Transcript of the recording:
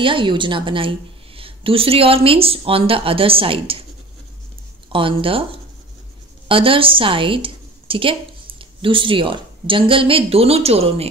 या योजना बनाई। दूसरी ओर means on the other side, on the other side, ठीक है, दूसरी ओर। जंगल में दोनों चोरों ने।